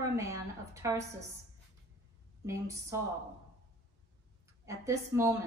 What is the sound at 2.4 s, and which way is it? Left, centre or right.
Speech, centre.